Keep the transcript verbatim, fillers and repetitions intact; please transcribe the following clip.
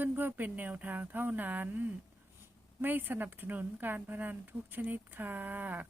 ขึ้นเพื่อเป็นแนวทางเท่านั้น ไม่สนับสนุนการพนันทุกชนิดค่ะ